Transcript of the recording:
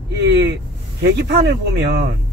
이 계기판을 보면.